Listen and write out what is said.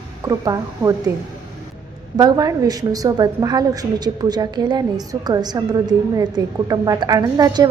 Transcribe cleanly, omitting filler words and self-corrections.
कृपा होते. भगवान विष्णूसोबत महालक्ष्मीची पूजा केल्याने सुख समृद्धी मिळते. कुटुंबात आनंदाचे.